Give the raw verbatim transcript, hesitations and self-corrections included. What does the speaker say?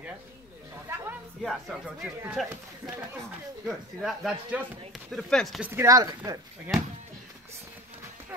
Yeah, so go just protect. Good. See that? That's just the defense, just to get out of it. Good. Again.